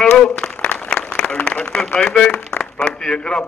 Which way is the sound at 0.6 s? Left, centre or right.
Left.